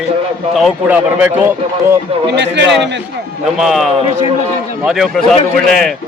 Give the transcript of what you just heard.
ತಾವು ಕೂಡ ಬರಬೇಕು. ನಮ್ಮ ಮಹಾದೇವ ಪ್ರಸಾದ್ ಒಳ್ಳೆ.